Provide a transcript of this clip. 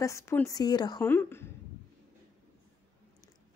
அரை ஸ்பூன் சீரகம்.